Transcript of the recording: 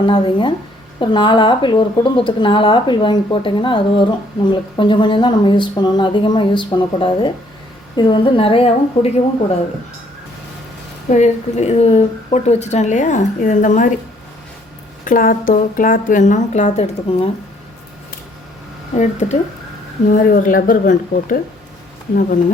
பண்ணாதீங்க. ஒரு 4 ஆப்பிள், ஒரு குடும்பத்துக்கு 4 ஆப்பிள் வாங்கி போட்டிங்கன்னா அது வரும் நம்மளுக்கு. கொஞ்சம் கொஞ்சம் தான் நம்ம யூஸ் பண்ணணும், அதிகமாக யூஸ் பண்ணக்கூடாது. இது வந்து நிறையாவும் குடிக்கவும் கூடாது. இப்போ இது போட்டு வச்சுட்டேன் இல்லையா, இது இந்த மாதிரி கிளாத் வேணும்னா கிளாத் எடுத்துக்கோங்க. எடுத்துகிட்டு இந்த மாதிரி ஒரு லப்பர் பேண்ட் போட்டு என்ன பண்ணுங்கள்.